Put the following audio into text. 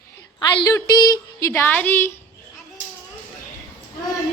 അല്ലൂട്ടി, ഇതാരി?